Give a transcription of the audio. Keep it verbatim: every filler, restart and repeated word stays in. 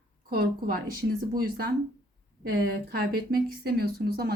Korku var. İşinizi bu yüzden e, kaybetmek istemiyorsunuz ama